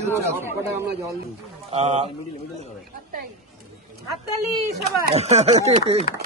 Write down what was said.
হাততালি সবাই।